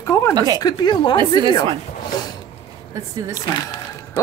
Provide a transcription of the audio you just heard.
Going. Okay. This could be a long video. Let's do this one. Let's do this one.